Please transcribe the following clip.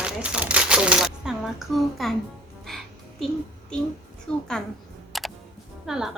ได้สองตัว สั่งมาคู่กัน ติ้งติ้งคู่กัน น่ารัก